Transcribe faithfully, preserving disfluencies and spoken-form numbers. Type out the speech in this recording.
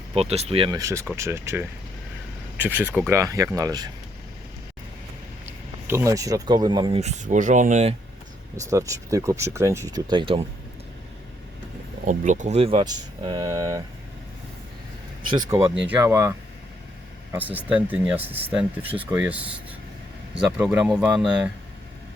Potestujemy wszystko, czy, czy, czy wszystko gra jak należy. Tunel środkowy mam już złożony. Wystarczy tylko przykręcić tutaj tą odblokowywacz. Eee, Wszystko ładnie działa. Asystenty, nie asystenty, wszystko jest zaprogramowane.